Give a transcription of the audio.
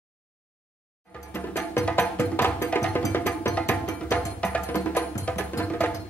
(no speech)